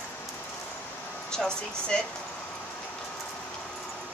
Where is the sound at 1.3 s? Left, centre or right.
Centre.